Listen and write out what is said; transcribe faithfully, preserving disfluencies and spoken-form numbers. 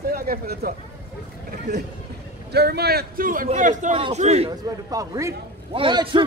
Say that again from the top. Jeremiah two and verse thirty-three. That's where the power. Read. Why